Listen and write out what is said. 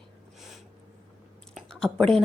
అప్పుడే.